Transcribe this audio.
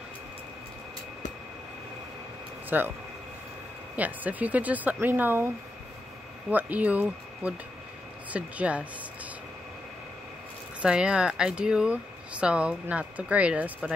So, yes, if you could just let me know what you would suggest. Because I do sew, not the greatest, but